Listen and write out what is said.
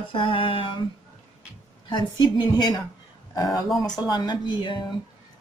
هنسيب من هنا، اللهم صل على النبي.